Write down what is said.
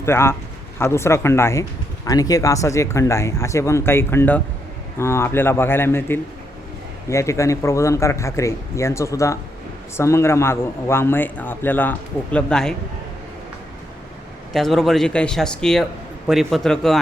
हा हा दुसरा खंड आहे. आणखी एक असाच एक खंड आहे. असे पण काही खंड आपल्याला बघायला मिळतील. या ठिकाणी प्रबोधनकार ठाकरे यांचंसुद्धा समग्र वाङ्मय आपल्याला उपलब्ध आहे. त्याचबरोबर जे काही शासकीय परिपत्रकं.